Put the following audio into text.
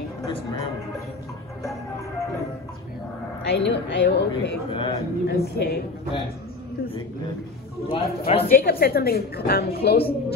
It's Maryland. I knew. Okay. Okay. Jacob said something close.